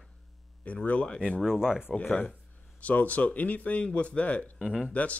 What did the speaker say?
In real life. In real life. Okay. Yeah. So anything with that, that's